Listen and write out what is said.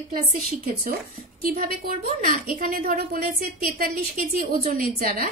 ক্লাসে শিখেছো কিভাবে করব না, এখানে ধরো বলেছে 43 কেজি ওজনের যারা,